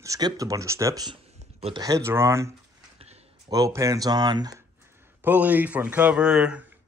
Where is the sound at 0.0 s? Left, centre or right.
Centre.